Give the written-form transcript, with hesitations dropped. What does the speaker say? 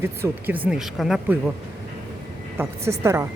Відсотків знижка на пиво. Так, це стара.